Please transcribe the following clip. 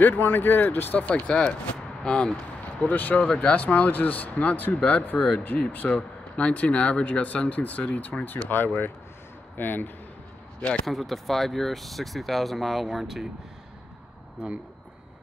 Did want to get it, just stuff like that. We'll just show the gas mileage is not too bad for a Jeep. So 19 average, you got 17 city, 22 highway. And yeah, it comes with the 5-year, 60,000 mile warranty.